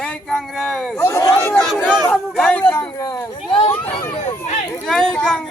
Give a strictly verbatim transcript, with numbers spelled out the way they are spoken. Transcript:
Jai Congress, Jai Congress, Jai Congress.